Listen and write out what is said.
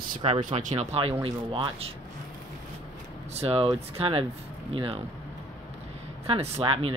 Subscribers to my channel probably won't even watch. So it's kind of, you know, kind of slapped me in